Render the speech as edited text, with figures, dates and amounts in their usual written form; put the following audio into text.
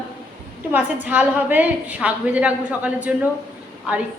একটু মাছের ঝাল হবে, একটু শাক ভেজে রাখবো সকালের জন্য, আর।